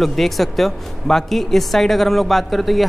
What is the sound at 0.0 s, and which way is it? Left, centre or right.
Speech, centre.